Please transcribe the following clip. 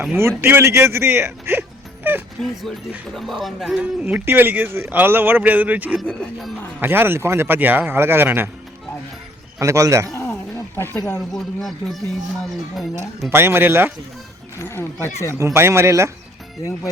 முட்டி வலி கேஸ் நீ. சொல்லிட்டு இப்போதான்பா வந்தேன். முட்டி வலி கேஸ், அவ்வளோதான், ஓட முடியாதுன்னு வச்சுக்கிறது. அது யார் அந்த குழந்தை பாத்தியா? அழகாகிறானே அந்த குழந்தை. அதெல்லாம் பச்சை காரு போட்டுங்க, தொப்பி மாதிரி இருப்பாங்க. உன் பையன் மாதிரியே இல்லை? பச்சை. உன் பையன் மாதிரியே இல்லை? எங்கள்.